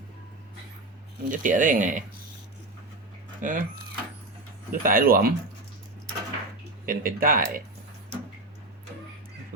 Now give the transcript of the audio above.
มันจะเสียได้ยังไง เออ หรือสายหลวม เป็นไปได้